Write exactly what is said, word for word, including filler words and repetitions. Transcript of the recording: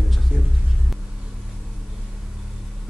ochocientos.